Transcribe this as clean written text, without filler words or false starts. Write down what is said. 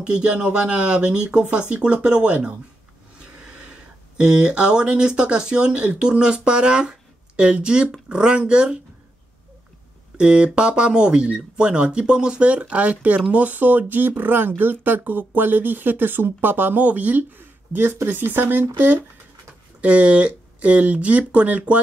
Que ya no van a venir con fascículos, pero bueno. Ahora en esta ocasión el turno es para el Jeep Wrangler Papamóvil. Bueno, aquí podemos ver a este hermoso Jeep Wrangler, tal cual le dije, este es un Papamóvil y es precisamente el Jeep con el cual